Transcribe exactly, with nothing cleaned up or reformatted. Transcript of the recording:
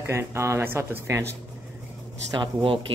Um, I thought the fan stopped working.